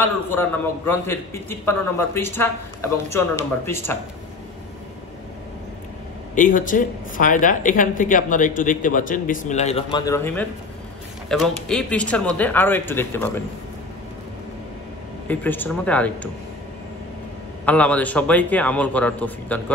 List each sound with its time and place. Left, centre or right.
0.0 s a man's voice: centre
6.3 s speech: left; by 13.4 s centre
15.2 s speech: centre
17.6 s speech: centre